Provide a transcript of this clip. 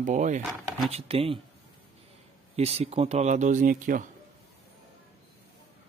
Boia, a gente tem esse controladorzinho aqui, ó.